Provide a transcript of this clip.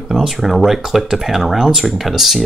The mouse, we're going to right click to pan around so we can kind of see